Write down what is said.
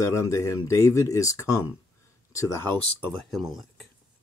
Said unto him, David is come to the house of Ahimelech.